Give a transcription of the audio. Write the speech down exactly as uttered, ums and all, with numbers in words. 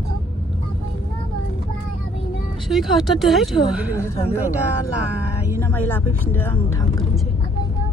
सैखाथारदोहायथ'। ओमफ्राय दा लायो ना मायो लाफैफिनदो, आं थांग्रोनोसै।